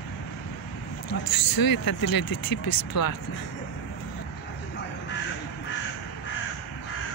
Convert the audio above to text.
Вот все это для детей бесплатно.